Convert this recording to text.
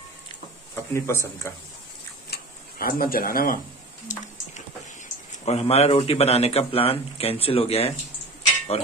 अपनी पसंद का। हाथ मत जलाना वहाँ। और हमारा रोटी बनाने का प्लान कैंसिल हो गया है। और।